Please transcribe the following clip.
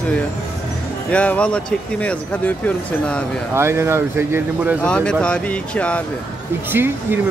Ya. Ya valla çektiğime yazık. Hadi öpüyorum seni abi ya. Aynen abi, sen geldin buraya zaten. Ahmet abi 2 abi. 2 20.